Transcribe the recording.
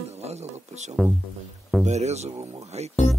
Не лазила по цьому березовому гайку.